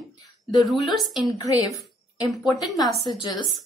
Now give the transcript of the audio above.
The rulers engrave important messages.